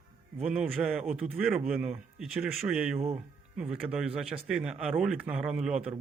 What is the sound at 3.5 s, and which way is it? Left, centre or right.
Speech, centre.